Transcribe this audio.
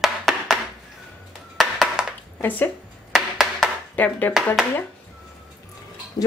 ऐसे tap tap कर लिया। जो।